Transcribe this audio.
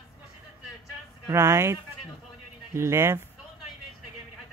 Right, left.